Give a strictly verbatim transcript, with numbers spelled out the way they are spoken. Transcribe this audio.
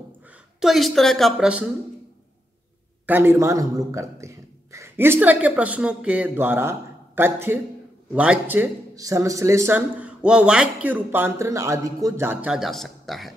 तो इस तरह का प्रश्न का निर्माण हम लोग करते हैं। इस तरह के प्रश्नों के द्वारा कथ्य, वाच्य, संश्लेषण व वाक्य रूपांतरण आदि को जांचा जा सकता है।